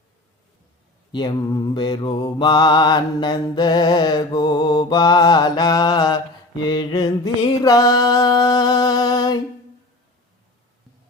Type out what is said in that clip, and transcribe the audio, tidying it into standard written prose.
எம்பெருமான் நந்த கோபாலா எழுந்திராய்.